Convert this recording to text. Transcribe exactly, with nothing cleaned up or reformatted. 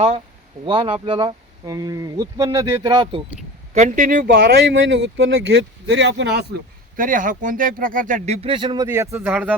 हा वाण आपल्याला अं, उत्पन्न देत राहतो. कंटिन्यू बाराही महिने उत्पन्न घेत जरी आपण असलो तरी हा कोणत्याही प्रकारच्या डिप्रेशनमध्ये याचं झाड जात.